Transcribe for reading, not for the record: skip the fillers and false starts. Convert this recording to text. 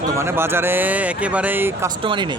মানে বাজারে একেবারেই কাস্টমারই নেই।